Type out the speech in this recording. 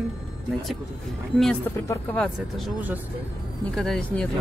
Найти место припарковаться, это же ужас. Никогда здесь нету.